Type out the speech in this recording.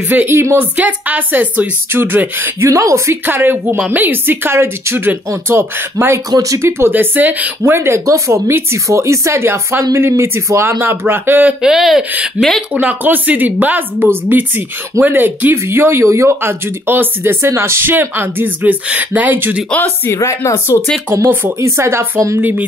He must get access to his children. You no go fit carry woman, make you still carry the children on top. My country people, they say when they go for meeting for inside their family meeting for Anambra, hey, hey, make una come see the gbas meeting when they give Yo Yo Yo and Judy Austin. They say na shame and disgrace. Now Judy Austin right now so take comot for inside that family meeting.